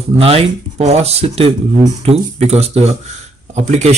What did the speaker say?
9 positive root 2, because the application.